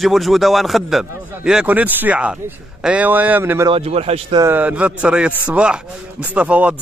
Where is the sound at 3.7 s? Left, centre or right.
Right.